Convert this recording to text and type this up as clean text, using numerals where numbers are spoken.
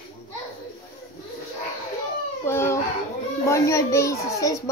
Well, Barnyard Bees, it says.